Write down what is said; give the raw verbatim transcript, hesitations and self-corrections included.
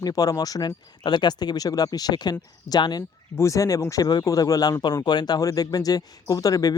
আপনি পরামর্শ নেন, তাদের কাছ থেকে বিষয়গুলো আপনি শেখেন, জানেন, বুঝেন এবং সেভাবে কবুতরগুলো লালন পালন করেন, তাহলে দেখবেন যে কবুতরের বেবি।